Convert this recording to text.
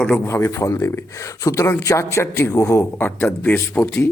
ভাবে ফল দেবে। সুতরাং চারটি গ্রহ অর্থাৎ বৃহস্পতি,